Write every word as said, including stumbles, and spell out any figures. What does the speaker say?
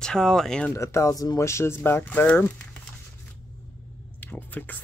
Towel and A Thousand Wishes back there. We'll fix